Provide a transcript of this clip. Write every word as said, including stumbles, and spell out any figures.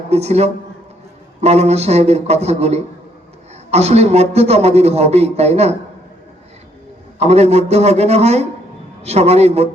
ছিল মাওলানা সাহেবের কথাগুলি। আসলে মধ্যে তো আমাদের হবেই, তাই না? আমাদের মধ্যে হবে না ভাই? সবারই মধ্যে।